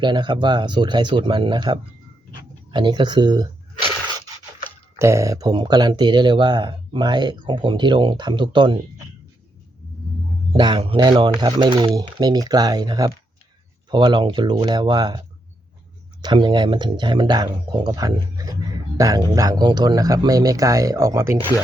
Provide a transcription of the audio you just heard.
แล้วนะครับว่าสูตรใครสูตรมันนะครับ อันนี้ก็คือ แต่ผมการันตีได้เลยว่าไม้ของผมที่ลงทำทุกต้น ด่างแน่นอนครับไม่มีกลายนะครับ เพราะว่าลองจนรู้แล้วว่า ทำยังไงมันถึงจะให้มันด่างคงกระพัน ด่างคงทนนะครับ ไม่กลายออกมาเป็นเขียว